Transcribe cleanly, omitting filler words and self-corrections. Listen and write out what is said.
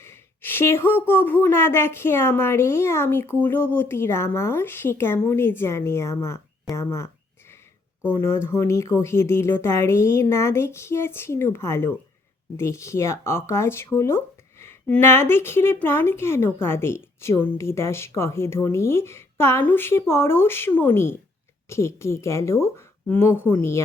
সেহ কভু না দেখে আমারে, আমি কুলবতী রামা, সে কেমনে জানে আমা আমা। কোন ধনী কহি দিল তারে, না দেখিয়াছিনু ভালো, দেখিয়া অকাজ হলো। না দেখিলে প্রাণ কেন কাঁদে? চণ্ডীদাস কহে ধনী, কানু সে পরশমণি, ঠেকে গেল মোহনিয়া।